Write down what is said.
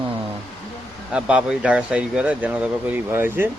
আর বাপ ওই ঢাকা চাকরি করে, দেনা দাবা করে ভরাইছে।